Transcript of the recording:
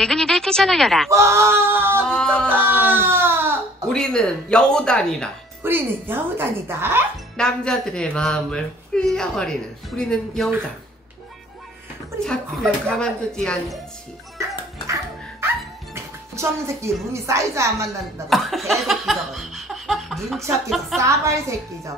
늙은이들 텐션 올려라. 와, 미쳤다. 우리는 여우단이다. 우리는 여우단이다. 남자들의 마음을 홀려버리는 우리는 여우단. 잡히면 가만두지 않지. 눈치 없는 새끼 룸이 사이즈 안 맞는다고 개새끼 저거. 눈치 없게 저 싸발 새끼 저거.